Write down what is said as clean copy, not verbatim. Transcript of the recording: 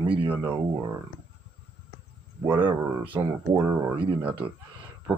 Media know or whatever, or some reporter, or he didn't have to.